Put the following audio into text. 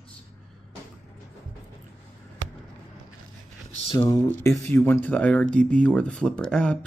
So if you went to the IRDB or the Flipper app,